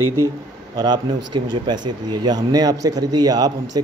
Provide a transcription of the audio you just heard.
खरीदी और आपने उसके मुझे पैसे दिए, या हमने आपसे ख़रीदी या आप हमसे।